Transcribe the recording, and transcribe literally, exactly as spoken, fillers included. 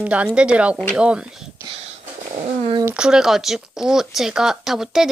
안 되더라고요. 음, 그래가지고 제가 다 못해.